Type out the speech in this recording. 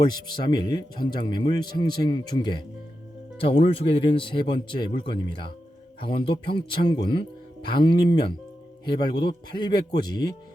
13일 현장 매물 생생중계. 자, 오늘 소개해드린 세 번째 물건입니다. 강원도 평창군 방림면 해발고도 800고지.